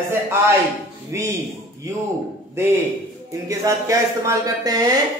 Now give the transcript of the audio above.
जैसे आई, we, you, दे, इनके साथ क्या इस्तेमाल करते हैं?